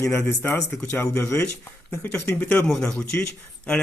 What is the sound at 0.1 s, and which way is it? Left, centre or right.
Speech, left.